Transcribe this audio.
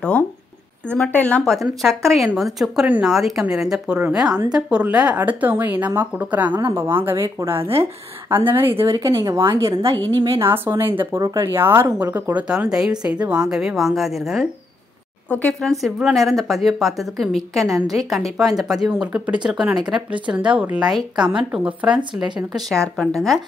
இது மட்டும் இல்லாமல் பார்த்தீங்கன்னா சர்க்கரை என்பது சுக்கிரனின் ஆதிக்கம் நிறைந்த பொருளுங்க. அந்த பொருளை அடுத்தவங்க இனமாக கொடுக்குறாங்கன்னா நம்ம வாங்கவே கூடாது. அந்த மாதிரி இது வரைக்கும் நீங்கள் வாங்கியிருந்தால் இனிமேல் நான் சொன்ன இந்த பொருட்கள் யார் உங்களுக்கு கொடுத்தாலும் தயவு செய்து வாங்கவே வாங்காதீர்கள். ஓகே ஃப்ரெண்ட்ஸ், இவ்வளோ நேரம் இந்த பதிவை பார்த்ததுக்கு மிக்க நன்றி. கண்டிப்பாக இந்த பதிவு உங்களுக்கு பிடிச்சிருக்குன்னு நினைக்கிறேன். பிடிச்சிருந்தா ஒரு லைக், கமெண்ட், உங்கள் ஃப்ரெண்ட்ஸ் ரிலேஷனுக்கு ஷேர் பண்ணுங்க.